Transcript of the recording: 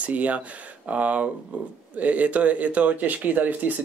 A je to těžké tady v té.